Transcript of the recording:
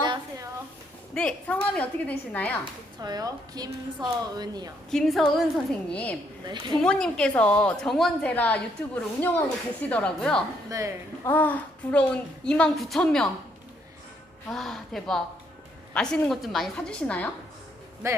안녕하세요. 네, 성함이 어떻게 되시나요? 저요? 김서은이요. 김서은 선생님. 네. 부모님께서 정원제라 유튜브를 운영하고 계시더라고요. 네. 아, 부러운 29,000명. 아, 대박. 맛있는 것 좀 많이 사주시나요? 네.